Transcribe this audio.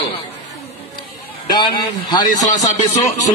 Dan hari Selasa besok.